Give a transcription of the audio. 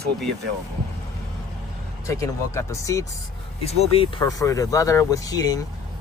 Will be available. Taking a look at the seats, these will be perforated leather with heating.